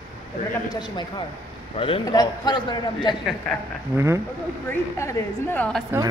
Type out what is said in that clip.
They better not be touching my car. Pardon? That puddle's better not be touching the car. Look how great that is. Isn't that awesome?